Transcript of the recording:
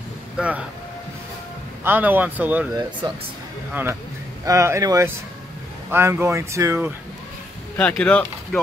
I don't know why I'm so low today. It sucks. I don't know. Anyways, I'm going to pack it up, go.